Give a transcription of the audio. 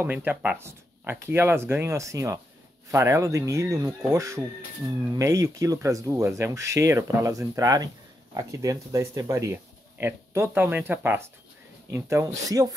A pasto. Aqui elas ganham assim, ó, farelo de milho no cocho, meio quilo para as duas. É um cheiro para elas entrarem aqui dentro da estrebaria. É totalmente a pasto. Então, se eu